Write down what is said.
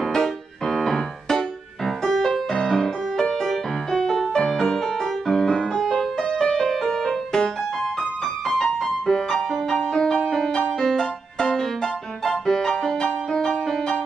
(no speech)